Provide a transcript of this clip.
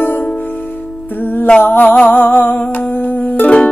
ตลอด